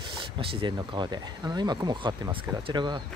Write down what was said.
自然の川で、今雲かかってますけど、あちらが。